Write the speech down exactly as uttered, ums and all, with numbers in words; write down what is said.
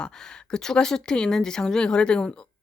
그 추가 슈팅 있는지, 장중에 거래대금.